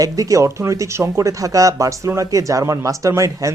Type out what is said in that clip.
একদিকে অর্থনৈতিক সংকটে থাকা বার্সেলোনাকে জার্মান মাস্টারমাইন্ড।